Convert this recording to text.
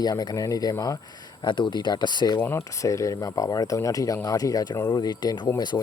ရမယ်ဂဏန်းလေးထဲမှာအတူတီတာ10ပေါ့နော်10လေးဒီမှာပါပါတယ်3ညထိတာ5ထိတာကျွန်တော်တို့ဒီတင်ထိုးမယ်ဆို။